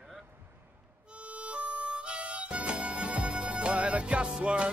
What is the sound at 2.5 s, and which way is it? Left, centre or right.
Music, right.